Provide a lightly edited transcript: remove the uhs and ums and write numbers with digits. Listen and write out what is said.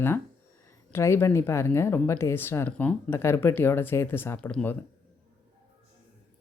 Try பண்ணி பாருங்கள், ரொம்ப டேஸ்ட்டாக இருக்கும் இந்த கருப்பட்டியோடு சேர்த்து சாப்பிடும்போது.